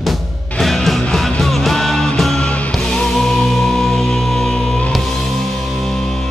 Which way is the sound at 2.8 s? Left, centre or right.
Centre.